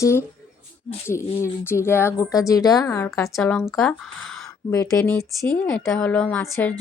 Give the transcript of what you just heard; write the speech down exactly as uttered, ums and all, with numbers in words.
জিরা, গোটা জিরা আর কাঁচা লঙ্কা বেটে নিচ্ছি। এটা হলো মাছের।